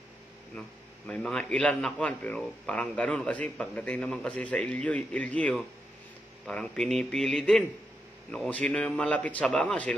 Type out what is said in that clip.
No? May mga ilan na kwan, pero parang ganun kasi pagdating naman kasi sa LGU, parang pinipili din. No, kung sino yung malapit sa banga, sila.